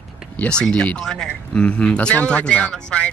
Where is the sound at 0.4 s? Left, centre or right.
Centre.